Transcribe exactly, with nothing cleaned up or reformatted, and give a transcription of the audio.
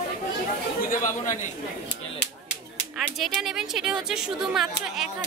আর যেটা নেবেন সেটা হচ্ছে শুধুমাত্র এক।